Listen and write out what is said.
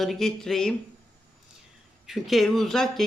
Getireyim. Çünkü ev uzak ya.